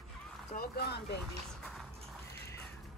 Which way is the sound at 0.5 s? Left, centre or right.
Left.